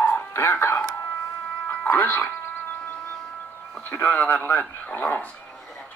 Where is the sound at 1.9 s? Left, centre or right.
Left.